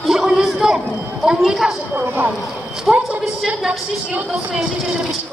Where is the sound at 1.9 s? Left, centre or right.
Right.